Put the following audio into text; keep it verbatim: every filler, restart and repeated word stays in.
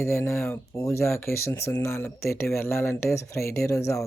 ఏదైనా పూజ అకేషన్స్ ఉన్నా లేకపోతే ఎటు వెళ్ళాలంటే ఫ్రైడే రోజు.